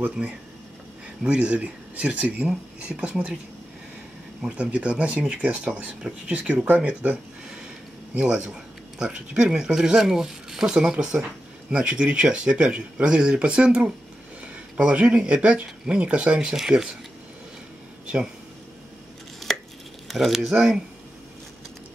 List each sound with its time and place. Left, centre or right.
0.2 s speech: centre
4.5 s speech: centre
8.2 s speech: centre
18.0 s speech: centre
19.4 s chopping: centre
20.1 s speech: centre